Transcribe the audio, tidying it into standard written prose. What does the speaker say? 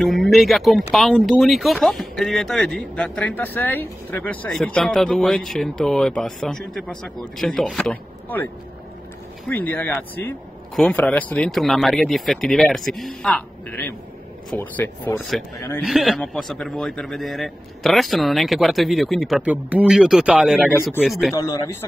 Un mega compound unico. E diventa, vedi, da 36, 3x6, 72, 18, 100 e passa. 100 e passa colpi. 108. Olè. Quindi, ragazzi, con fra il resto dentro una marea di effetti diversi. Ah, vedremo. Forse, forse. Perché noi li vediamo apposta per voi, per vedere. Tra il resto non ho neanche guardato i video, quindi proprio buio totale, raga, su queste. Subito, allora, visto